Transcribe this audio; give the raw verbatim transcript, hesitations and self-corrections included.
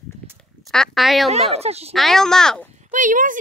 I, I don't know. I don't know. Wait, you want to?